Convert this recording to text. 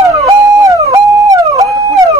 (no speech)